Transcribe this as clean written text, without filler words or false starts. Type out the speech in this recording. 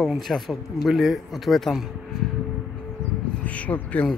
Сейчас вот были вот в этом шопинг.